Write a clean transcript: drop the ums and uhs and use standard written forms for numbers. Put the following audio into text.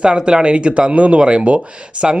അടിസ്ഥാനത്തിലാണ് എനിക്ക് തന്നതെന്ന് പറയുമ്പോൾ സംഘ